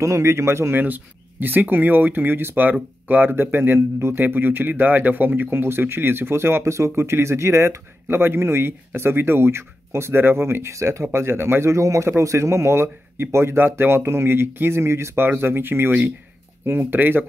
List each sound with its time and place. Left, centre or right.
0.0 s speech: right
0.7 s speech: right